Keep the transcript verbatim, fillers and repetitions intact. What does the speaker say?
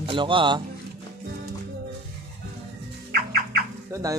Ano ka ah? Ito, dami.